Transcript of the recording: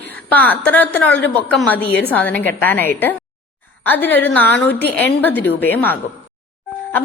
അപ്പൊ അത്തരത്തിനുള്ളൊരു പൊക്കം മതി ഈ ഒരു സാധനം കെട്ടാനായിട്ട്. അതിനൊരു 480 രൂപയും ആകും.